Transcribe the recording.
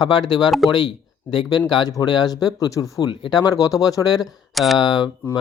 খাবার দেওয়ার পরেই দেখবেন গাছ ভরে আসবে প্রচুর ফুল। এটা আমার গত বছরের।